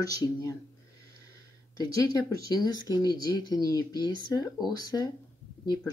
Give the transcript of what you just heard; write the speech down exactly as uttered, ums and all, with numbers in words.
Përqindjen. Te gjetja e përqindjes kemi gjetjen e një pjese ose një.